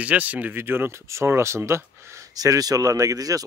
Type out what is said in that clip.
Gideceğiz. Şimdi videonun sonrasında servis yollarına gideceğiz.